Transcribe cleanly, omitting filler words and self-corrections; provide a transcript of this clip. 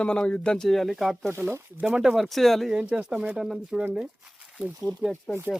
మనం యుద్ధం చేయాలి కాఫీ తోటలో. యుద్ధం అంటే వర్క్ చేయాలి. ఏం చేస్తాం ఏంటన్నది చూడండి, మీకు పూర్తిగా ఎక్స్ప్లెయిన్ చేస్తాను.